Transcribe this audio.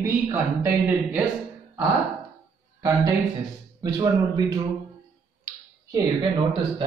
Be contained in S or contains S. Which one would be true? Here you can notice.